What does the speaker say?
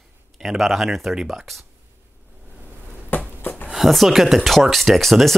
And about 130 bucks. Let's look at the TorqStick. So this